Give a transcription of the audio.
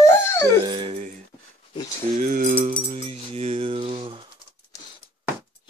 Birthday to you.